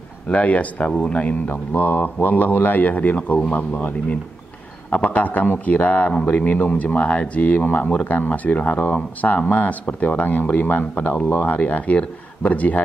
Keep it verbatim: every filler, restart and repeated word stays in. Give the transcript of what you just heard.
La yastawuna indallah wallahu la yahdil qaumadh dhalimin. Apakah kamu kira memberi minum jemaah haji, memakmurkan Masjidil Haram sama seperti orang yang beriman pada Allah hari akhir, berjihad?